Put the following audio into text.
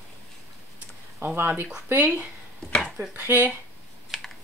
On va en découper à peu près.